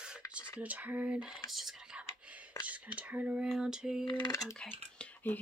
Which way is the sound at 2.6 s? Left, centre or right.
Right.